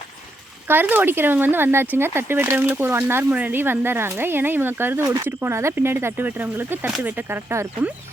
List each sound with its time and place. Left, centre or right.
0.7 s speech: right